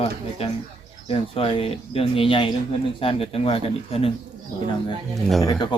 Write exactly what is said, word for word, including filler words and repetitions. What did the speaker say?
แล้วจังเรื่องช่วยเรื่องใหญ่ๆเรื่องเฮือนเรื่องชานก็จังว่ากันอีกเทื่อหนึงพี่น้องเอ้ย โดย แล้วก็ขอบ